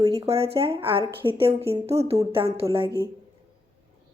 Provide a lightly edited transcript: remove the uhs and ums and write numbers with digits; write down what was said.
তৈরি করা যায় আর খেতেও কিন্তু দুর্দান্ত লাগে।